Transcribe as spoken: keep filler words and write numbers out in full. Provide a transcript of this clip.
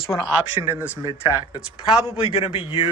This one optioned in this mid-tack that's probably gonna be used.